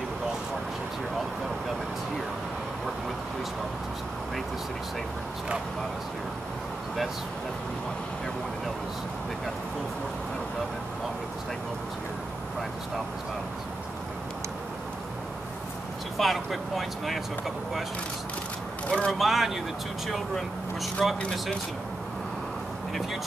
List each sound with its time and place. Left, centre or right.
16.2 s speech: centre
18.9 s speech: centre
19.1 s speech: centre